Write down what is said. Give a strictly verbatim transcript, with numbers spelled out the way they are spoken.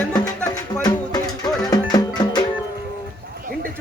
ఎందుకింత తిప్పలు, తీసుకో జాగ్రత్తలు. ఇంటి.